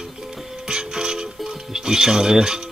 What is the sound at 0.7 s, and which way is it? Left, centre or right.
Music, right.